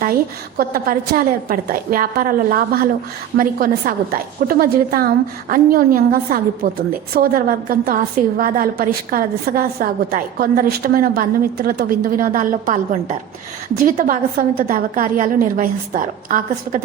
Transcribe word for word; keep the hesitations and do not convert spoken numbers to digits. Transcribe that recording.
కొత్త పరిచయాలు ఏర్పడతాయి. వ్యాపారాల లాభాలు మరి కొనసాగుతాయి. కుటుంబ జీవితం అన్యోన్యంగా సాగిపోతుంది. సోదర వర్గంతో ఆస్తి వివాదాలు పరిష్కార దిశగా సాగుతాయి. కొందరు ఇష్టమైన బంధుమిత్రులతో విందు వినోదాల్లో పాల్గొంటారు. జీవిత భాగస్వామితో దైవకార్యాలు నిర్వహిస్తారు. ఆకస్మిక.